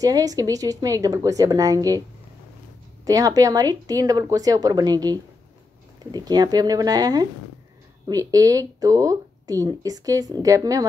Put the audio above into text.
है, इसके बीच बीच में एक डबल क्रोशिया बनाएंगे। तो यहाँ पे हमारी 3 डबल क्रोशिया ऊपर बनेगी। तो देखिए यहाँ पे हमने बनाया है ये 1 2 3, इसके गैप में हमारी।